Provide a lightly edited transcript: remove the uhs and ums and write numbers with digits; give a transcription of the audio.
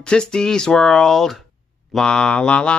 Tisty's World. La la la.